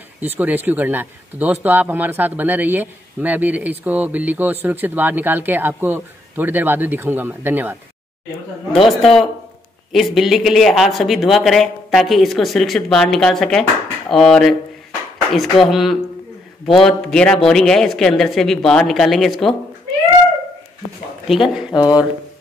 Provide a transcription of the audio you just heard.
जिसको रेस्क्यू करना है। तो दोस्तों आप हमारे साथ बने रहिए, मैं अभी इसको बिल्ली को सुरक्षित बाहर निकाल के आपको थोड़ी देर बाद में दिखाऊंगा मैं। धन्यवाद। दोस्तों इस बिल्ली के लिए आप सभी दुआ करें ताकि इसको सुरक्षित बाहर निकाल सकें। और इसको हम बहुत गहरा बोरिंग है, इसके अंदर से भी बाहर निकालेंगे इसको, ठीक है। और।